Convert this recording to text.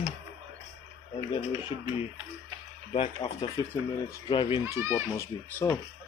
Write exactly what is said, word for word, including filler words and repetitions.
And then we should be back after fifteen minutes driving to Port Moresby. So.